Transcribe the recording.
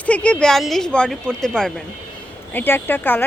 থেকে 42 বডি পড়তে পারবেন। এটা একটা কালার।